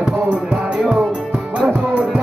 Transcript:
Voor de radio, voor de.